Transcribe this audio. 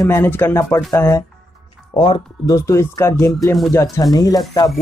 Manage करना पड़ता है। और दोस्तों इसका गेम प्ले मुझे अच्छा नहीं लगता।